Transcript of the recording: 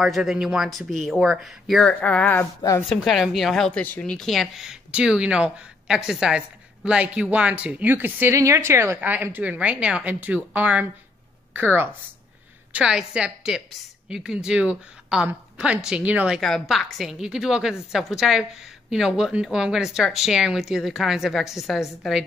Larger than you want to be, or you're have some kind of, you know, health issue and you can't do, you know, exercise like you want to. You could sit in your chair like I am doing right now and do arm curls, tricep dips. You can do punching, you know, like boxing. You can do all kinds of stuff, which I, you know, I'm going to start sharing with you the kinds of exercises that I